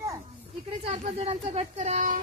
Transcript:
इकडे 4-5 जणांचा गट करा.